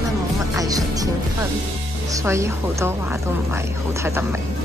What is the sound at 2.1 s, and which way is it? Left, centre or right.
A woman's voice, centre.